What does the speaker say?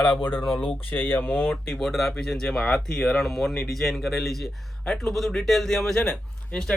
કાળા બોર્ડરનો લુક છે. અહીંયા મોટી બોર્ડર આપી છે, જેમાં હાથી, હરણ, મોરની ડિઝાઇન કરેલી છે. આટલું બધું ડિટેલથી અમે છે ને ઇન્સ્ટા.